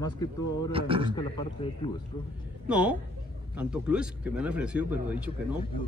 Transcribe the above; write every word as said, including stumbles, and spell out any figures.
Más que todo ahora en busca la parte de clubes, profe. No, tanto clubes que me han ofrecido, pero he dicho que no.